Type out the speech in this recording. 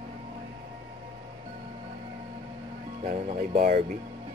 Lalo na kay Barbie.